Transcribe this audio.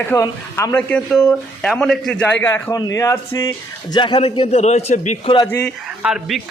এখন আমরা কিন্তু এমন একটি জায়গা এখন নিয়ে আসছি যেখানে কিন্তু রয়েছে বৃক্ষরাজি, আর বৃক্ষ।